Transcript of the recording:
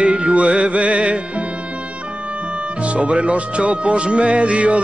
Y llueve sobre los chopos medio.